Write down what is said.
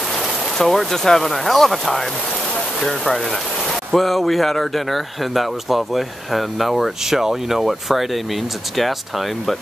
So we're just having a hell of a time here on Friday night. Well, we had our dinner and that was lovely, and now we're at Shell. You know what Friday means, it's gas time, but